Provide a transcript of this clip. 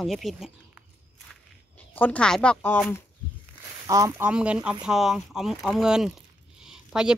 ของยายพินเนี่ย คนขายบอกออม ออมออมเงินออมทองออมออมเงิน พอยาย